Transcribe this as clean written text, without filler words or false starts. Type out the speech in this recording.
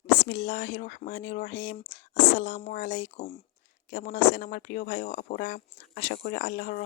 বিসমিল্লাহির রহমানির রহিম। আসসালামু আলাইকুম। কেমন আছেন আমার প্রিয় ভাই ও আপুরা? আশা করি আল্লাহর।